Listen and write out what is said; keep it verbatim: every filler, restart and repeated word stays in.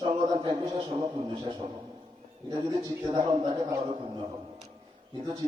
সঙ্গদান থাকবে শেষ হলো, পুণ্য শেষ হলো। এটা যদি চিত্তে ধারণ থাকে তাহলে পুণ্য হবে, কিন্তু।